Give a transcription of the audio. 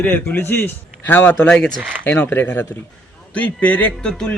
রে তুলেছিস? হ্যাঁ বা তোলাই গেছে, এই নাও পেরেক হারাতুরি। তুই পেরেক তো তুললি।